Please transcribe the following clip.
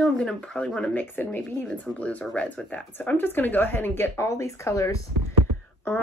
I'm gonna probably want to mix in maybe even some blues or reds with that. So I'm just gonna go ahead and get all these colors on.